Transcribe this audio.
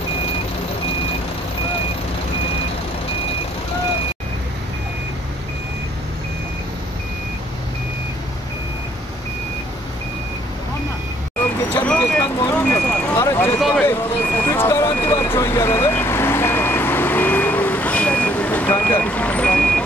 Geçer mi geçmez mi onu bilmiyorum. Araç Bey, 3 garanti var şu an yaralı. Kanka.